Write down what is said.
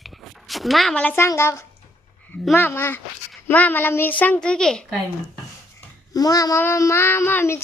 मामाला सांगा, मामाला मी सांगतो की. काय मग? मामा, मामा, मी.